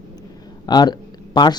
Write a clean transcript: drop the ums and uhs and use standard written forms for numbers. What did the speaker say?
আর।